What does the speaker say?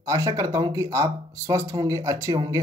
आशा करता हूं कि आप स्वस्थ होंगे, अच्छे होंगे।